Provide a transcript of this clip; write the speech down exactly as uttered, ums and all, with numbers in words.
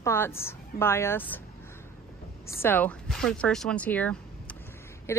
Spots by us. So we're the first ones here. It